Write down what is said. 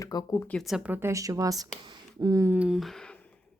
Кубків — це про те, що вас.